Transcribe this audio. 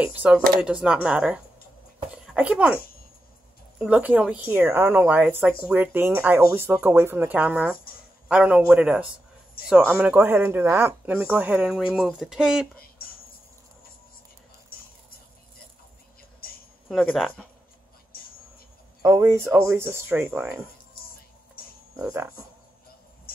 So it really does not matter. I keep on looking over here. I don't know why. It's like weird thing. I always look away from the camera. I don't know what it is. So I'm going to go ahead and do that. Let me go ahead and remove the tape. Look at that. Always, always a straight line. Look at that.